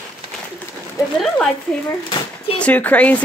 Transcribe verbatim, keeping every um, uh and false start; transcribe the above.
Is it a lightsaber? Two. Too crazy.